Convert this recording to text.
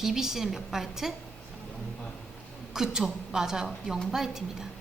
DBC는 몇 바이트? 그쵸, 맞아요. 0바이트입니다.